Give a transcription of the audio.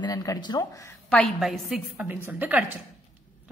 என்னன்னு கிடைச்சிரும்? By by 6 அப்படின்னு சொல்லிட்டு கிடைச்சிரும்.